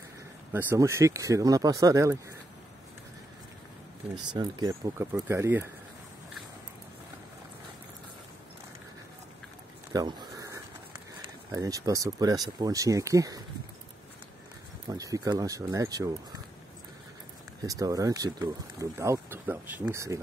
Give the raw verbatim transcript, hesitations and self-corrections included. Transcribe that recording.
Nós somos chiques, chegamos na passarela, hein? Pensando que é pouca porcaria. Então, a gente passou por essa pontinha aqui, onde fica a lanchonete, o restaurante do, do Dalto, Daltinho, sei lá.